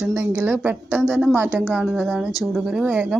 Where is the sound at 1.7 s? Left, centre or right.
Centre.